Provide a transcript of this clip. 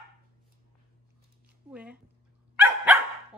왜?